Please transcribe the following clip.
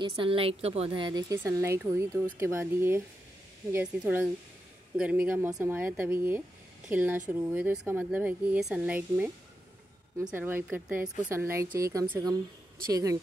ये सनलाइट का पौधा है। देखिए सनलाइट हुई तो उसके बाद ये जैसे थोड़ा गर्मी का मौसम आया तभी ये खिलना शुरू हुए। तो इसका मतलब है कि ये सनलाइट में सर्वाइव करता है। इसको सनलाइट चाहिए कम से कम 6 घंटे।